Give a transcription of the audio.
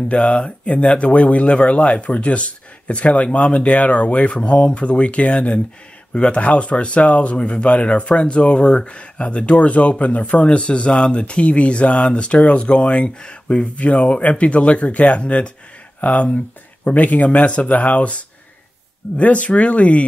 in that the way we live our life. It's kind of like mom and dad are away from home for the weekend, and we've got the house to ourselves, and we've invited our friends over. The door's open, the furnace is on, the TV's on, the stereo's going. We've, emptied the liquor cabinet. We're making a mess of the house. This really